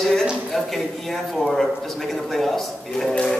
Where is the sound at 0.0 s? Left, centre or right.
Centre.